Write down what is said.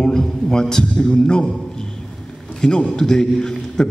What you know today.